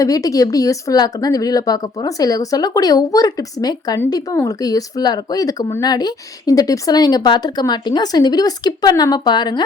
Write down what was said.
வீட்டுக்கு எப்படி யூஸ்ஃபுல்லாக இருக்குன்னு இந்த வீடியோவில் பார்க்க போகிறோம். ஸோ இதில் சொல்லக்கூடிய ஒவ்வொரு டிப்ஸுமே கண்டிப்பாக உங்களுக்கு யூஸ்ஃபுல்லாக இருக்கும். இதுக்கு முன்னாடி இந்த டிப்ஸ் எல்லாம் நீங்கள் பார்த்துருக்க மாட்டீங்க. ஸோ இந்த வீடியோ ஸ்கிப் பண்ணாமல் பாருங்கள்.